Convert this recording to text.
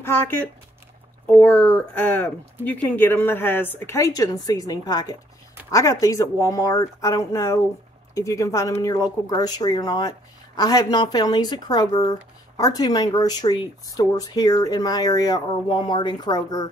Packet, or you can get them that has a Cajun seasoning packet. I got these at Walmart. I don't know if you can find them in your local grocery or not. I have not found these at Kroger. Our two main grocery stores here in my area are Walmart and Kroger.